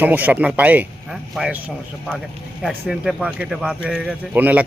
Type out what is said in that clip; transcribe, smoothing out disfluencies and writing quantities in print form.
সমস্যা আপনার পায়ে? হ্যাঁ, পায়ের সমস্যা, পা অ্যাক্সিডেন্টে পা কেটে বাদ হয়ে গেছে। কোন এলাকা?